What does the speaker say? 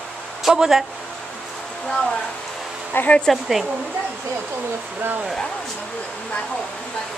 What was that? Flower. I heard something. 我们家以前有种那个 flower 啊，你们是 in my home.